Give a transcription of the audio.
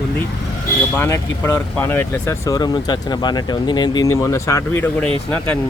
ఉంది. ఇక బానట్కి ఇప్పటివరకు పాన పెట్టలేదు సార్, షోరూమ్ నుంచి వచ్చిన బానటే ఉంది. నేను దీన్ని మొన్న షార్ట్ వీడియో కూడా చేసిన, కానీ.